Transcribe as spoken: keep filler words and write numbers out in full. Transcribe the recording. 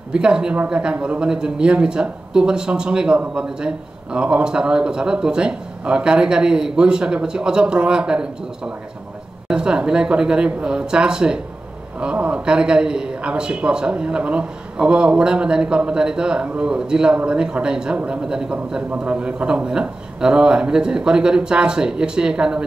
विकास निर्माणका कामहरू पनि जुन नियमित छ त्यो पनि सँगसँगै गर्नुपर्ने चाहिँ अवस्था रहेको छ र त्यो चाहिँ कार्यकारी गइसकेपछि अझ प्रभावकारी हुन्छ जस्तो लागेको छ मलाई। जस्तो हामीलाई करिब करिब चार सय कार्यकारी आवश्यक पर्छ। यहाँलाई भनौँ अब वडामा जाने कर्मचारी त हाम्रो जिल्लाबाट नै खटाइन्छ, वडामा जाने कर्मचारी मन्त्रालयले खटाउँदैन र हामीले चाहिँ करिब करिब चार सय एक सय एकानब्बे।